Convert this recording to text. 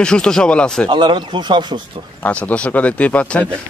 সুস্থ সবল আছে। আল্লাহর রহমতে খুব সব সুস্থ। আচ্ছা, দর্শকরা দেখতেই পাচ্ছেন।